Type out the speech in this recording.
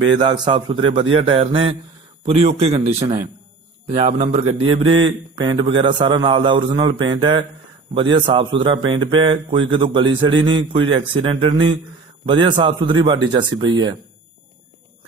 بے داغ صاف ستھرے ودھیا ٹائر نیں، پوری اوکے کنڈیشن ہے۔ پنجاب نمبر گڈی ہے ویرے۔ پینٹ وغیرہ سارا نال دا اوریجنل پینٹ ہے، ودھیا صاف ستھرا پینٹ پیا، کوئی کتوں گلی سڑی نہیں، کوئی ایکسیڈنٹ نہیں، ودھیا صاف ستھری باڈی چیسی پئی ہے۔